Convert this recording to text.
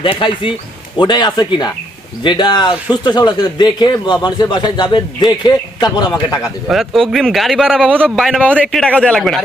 দেখাইছি ওটাই আছে কিনা, যেটা সুস্থ সবল আছে দেখে মানুষের বাসায় যাবে, দেখে তারপর আমাকে টাকা দেবে। অর্থাৎ অগ্রিম গাড়ি ভাড়া বাবদ বায়না বাবদ একটি টাকা দেওয়া লাগবে না।